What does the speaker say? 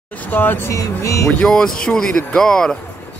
Star TV. With yours truly, the God.